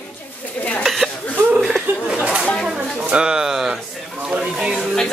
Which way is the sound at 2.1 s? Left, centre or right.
Centre.